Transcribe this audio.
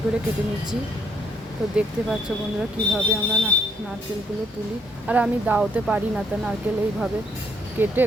করে কেটে নিচ্ছি। তো দেখতে পাচ্ছ বন্ধুরা কীভাবে আমরা নারকেলগুলো তুলি। আর আমি দাওতে পারি না, তা নারকেল এইভাবে কেটে।